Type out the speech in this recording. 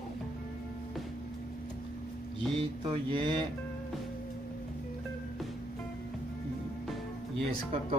जी तो ये इसका।